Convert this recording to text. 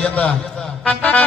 Anda.